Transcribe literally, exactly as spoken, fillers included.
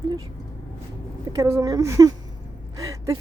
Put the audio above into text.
Widzisz? Tak ja rozumiem.